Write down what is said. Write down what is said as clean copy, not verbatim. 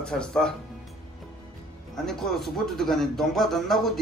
ཚར་སོང་། ཨ་ནི་ཁོ་གཟུགས་པོ་བཀྲུ་དུས་ག་ནས་གདོང་པ་དང་སྣ་ཁུག་འདི།